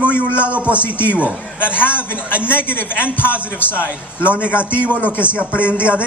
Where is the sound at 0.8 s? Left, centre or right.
Left.